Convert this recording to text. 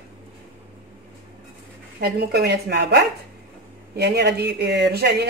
هاد المكونات مع بعض، يعني غادي يرجع لينا.